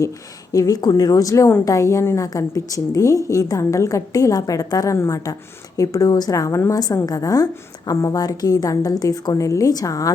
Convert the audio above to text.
ఇవి కొన్ని రోజులే ఉంటాయి అని నాకు అనిపించింది. ఈ దండలు కట్టి ఇలా పెడతారనమాట. ఇప్పుడు శ్రావణ మాసం కదా, అమ్మవారికి దండలు తీసుకొని వెళ్ళి చాలా.